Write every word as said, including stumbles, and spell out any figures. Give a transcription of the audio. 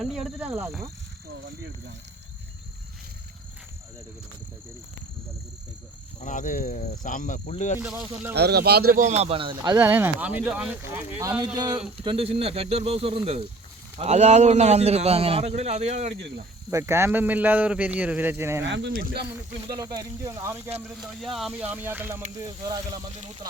வண்டி எடுத்துட்டாங்களா? ஆகுமா? ஓ, வண்டி எடுத்துட்டாங்க. அதை எடுக்கணும், எடுத்தா சரி. இந்த பெருசா இப்போ. ஆனால் அது சாம புல்லு இந்த பவுசர்ல அதற்கு பார்த்துட்டு போமாப்பா அதில். அதுதானே என்ன? ஆமிட்ட ஆமிட்ட ரெண்டு சின்ன டிராக்டர் பவுசர் இருந்தது. அதாவது ஒன்று வந்திருப்பாங்க. வாரக்கடையில் அதையாவது அடிச்சிருக்கலாம். இப்போ கேம்பும் இல்லாத ஒரு பெரிய ஒரு பிரச்சனை என்ன? கேம்பும் இல்லை. முதல் எரிஞ்சு ஆமி கேம்ப் இருந்த ஐயா ஆமி ஆமியாக்கெல்லாம் வந்து சோறாக்கெல்லாம் வந்து நூற்றி.